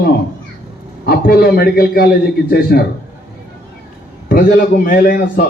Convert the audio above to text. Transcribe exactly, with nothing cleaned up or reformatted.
Apollo medical కాలేజీకి ఇచ్చేసినారు. ప్రజలకు మేలైన.